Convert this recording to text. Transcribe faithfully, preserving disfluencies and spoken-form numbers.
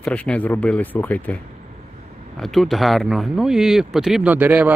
Страшне зробили, слухайте. А тут гарно. Ну і потрібно дерева.